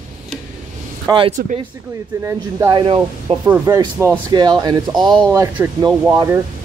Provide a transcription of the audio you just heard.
All right, so basically it's an engine dyno, but for a very small scale, and it's all electric, no water.